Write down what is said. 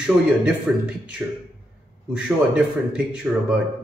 Show you a different picture, who show a different picture about